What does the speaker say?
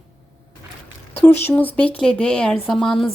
Turşumuz bekledi. Eğer zamanınız